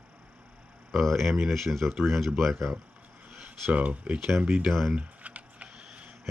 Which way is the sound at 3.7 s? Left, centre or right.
Right.